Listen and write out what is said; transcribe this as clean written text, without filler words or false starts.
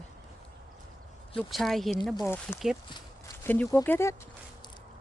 ลูกชายเห็นนะบอกให้เก็บ Can you go get it?